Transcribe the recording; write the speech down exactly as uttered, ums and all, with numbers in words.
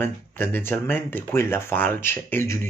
Tendenzialmente quella falce e il giudizio.